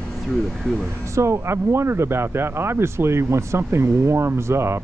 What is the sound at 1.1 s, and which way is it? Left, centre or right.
Speech, right.